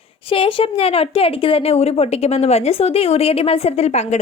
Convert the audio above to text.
ശേഷം ഞാൻ ഒറ്റയടിക്ക് തന്നെ ഉറി പൊട്ടിക്കുമെന്ന് പറഞ്ഞ് സുധി ഉറിയടി മത്സരത്തിൽ പങ്കെടുക്കും.